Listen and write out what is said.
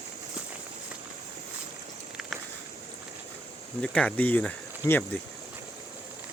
บรรยากาศดีอยู่นะ เงียบดี